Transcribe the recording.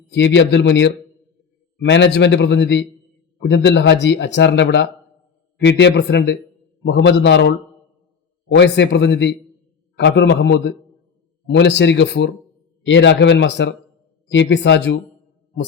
K V Abdul Muneer, management പ്രതിനിധി Kunhabdul Haji അച്ചാറിന്റെവിട, PTA president Muhammad Narol, OSA പ്രതിനിധി Kattoor Mahmood, Moolassery Gafoor, A Raghavan master, K P Saju.